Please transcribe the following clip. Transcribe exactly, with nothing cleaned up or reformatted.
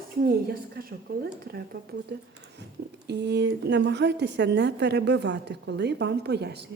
Ні, я скажу, коли треба буде. І намагайтеся не перебивати, коли вам пояснюють.